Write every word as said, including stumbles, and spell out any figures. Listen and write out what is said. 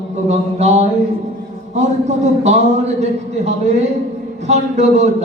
গঙ্গায় আর কতবার দেখতে হবে খাণ্ডব।